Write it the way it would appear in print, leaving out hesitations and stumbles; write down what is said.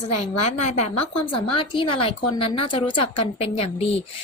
แสดงและนายแบบมากความสามารถที่หลายๆคนนั้นน่าจะรู้จักกันเป็นอย่างดี